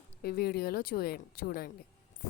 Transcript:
ఈ వీడియోలో చూడండి.